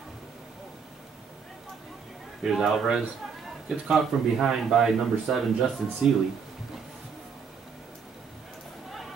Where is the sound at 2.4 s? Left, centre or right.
Centre.